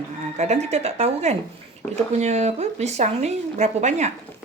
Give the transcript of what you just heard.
Kadang kita tak tahu kan, kita punya apa pisang ni berapa banyak.